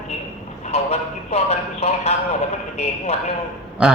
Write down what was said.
เข้ากันติดต่อกันอยู่สองสามงวดแล้วมันสิเบรกงวดหนึ่ง